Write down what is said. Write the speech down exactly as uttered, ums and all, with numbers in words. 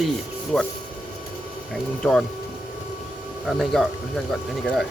ลวด แผงวงจร อันนี้ก็เพื่อนๆก็อันนี้ก็ได้